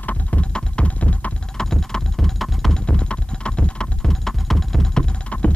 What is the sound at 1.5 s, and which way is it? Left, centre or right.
Throbbing, centre.